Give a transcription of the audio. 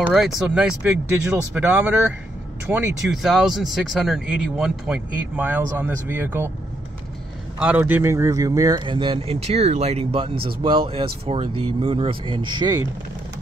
All right, so nice big digital speedometer, 22,681.8 miles on this vehicle. Auto dimming rearview mirror, and then interior lighting buttons as well as for the moonroof and shade.